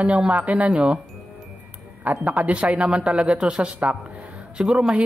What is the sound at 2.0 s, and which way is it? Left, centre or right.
Speech, right.